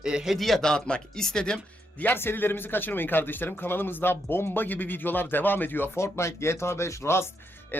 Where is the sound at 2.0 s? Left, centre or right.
Left.